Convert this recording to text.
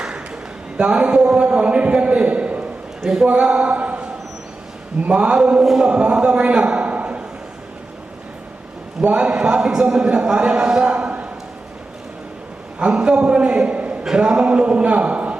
దానితో పాటు అన్నిటికంటే ఎక్కువగా మారుమూల ప్రాంతమైన వారి పార్టీకి సంబంధించిన కార్యకర్త అంకపూర్ అనే గ్రామంలో ఉన్న.